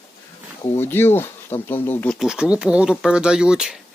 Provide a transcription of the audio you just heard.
Холодів, там дощову погоду передають.